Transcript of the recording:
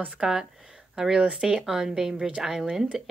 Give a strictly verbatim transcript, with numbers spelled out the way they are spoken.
Scott uh, Real Estate on Bainbridge Island.